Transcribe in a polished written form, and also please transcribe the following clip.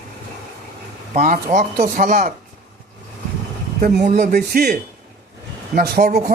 পাঁচ ওয়াক্ত সালাত মূল্য বেশি না সর্বক্ষণ?